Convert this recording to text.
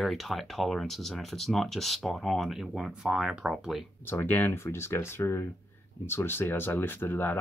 Very tight tolerances, and if it's not just spot on, it won't fire properly. So again, if we just go through, you can sort of see as I lifted that